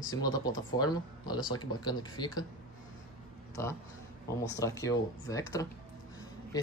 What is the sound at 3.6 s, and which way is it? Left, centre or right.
Speech, centre.